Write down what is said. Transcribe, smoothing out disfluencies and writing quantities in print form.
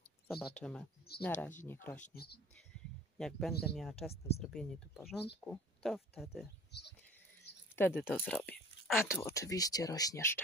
Zobaczymy. Na razie niech rośnie. Jak będę miała czas na zrobienie tu porządku, to wtedy to zrobię. A tu oczywiście rośnie szczawiel.